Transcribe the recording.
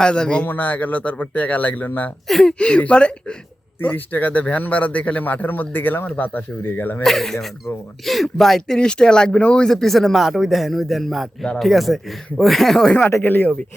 যাবি। ভ্রমণ হয়ে গেল, তারপর টাকা লাগলো না। মানে 30 টাকা দিয়ে ভ্যান ভাড়া দিয়ে খালি মাঠের মধ্যে গেলাম আর বাতাসে উড়ে গেলাম, এই হলো আমার ভ্রমণ। ভাই 30 টাকা লাগবে না, ওই যে পিছনে মাঠ, ওই দেখেন, ওই দেখেন মাঠ, ঠিক আছে, ওই মাঠে গেলেই হবে।